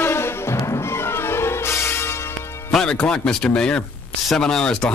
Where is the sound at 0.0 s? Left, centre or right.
Left.